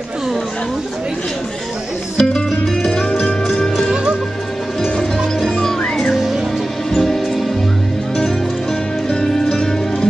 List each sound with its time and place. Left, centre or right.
2.1 s music: centre
3.9 s music: right
4.8 s music: centre
5.6 s music: centre
5.9 s music: centre
9.1 s music: centre